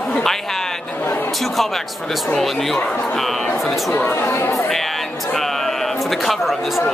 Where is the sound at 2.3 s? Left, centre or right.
Centre.